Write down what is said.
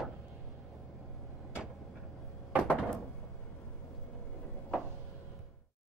(no speech)